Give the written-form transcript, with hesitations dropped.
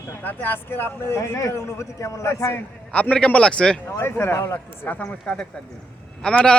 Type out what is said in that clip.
তাতে আজকের আপনার এই দিনটার অনুভূতি কেমন লাগছে? আপনার কেমন লাগছে? আমার খুব ভালো লাগতেছে। আমার।